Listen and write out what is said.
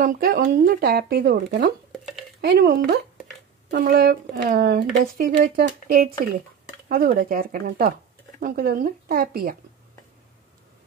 നമുക്ക് ഒന്ന് ടാപ്പ് ചെയ്ത് കൊടുക്കണം. അതിന് മുമ്പ് നമ്മൾ ഡസ്റ്റ് ചെയ്ത് വെച്ച ഡേറ്റ്സ് ഇല്ലേ, അതുകൂടെ ചേർക്കണം കേട്ടോ. നമുക്കിതൊന്ന് ടാപ്പ് ചെയ്യാം.